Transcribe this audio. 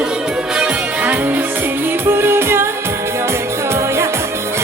당신이 부르면 열을 거야.